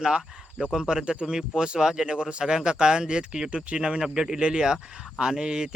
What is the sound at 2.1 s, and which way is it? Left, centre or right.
Speech, right.